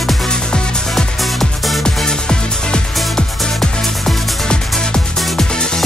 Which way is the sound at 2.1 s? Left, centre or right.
Left.